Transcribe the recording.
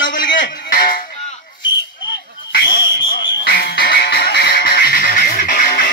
లోపలికి.